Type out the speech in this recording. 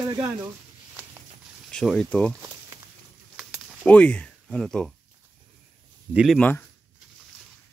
Talaga, no? So ito. Uy, ano to? Dilim ah.